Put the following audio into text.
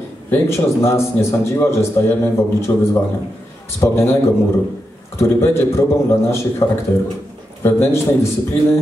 Większość z nas nie sądziła, że stajemy w obliczu wyzwania, wspomnianego muru, który będzie próbą dla naszych charakterów, wewnętrznej dyscypliny.